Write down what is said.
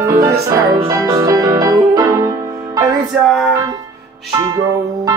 This house just ain't no home. Anytime she goes.